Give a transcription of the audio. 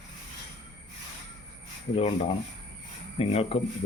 ഇതുകൊണ്ടാണ് നിങ്ങൾക്കും.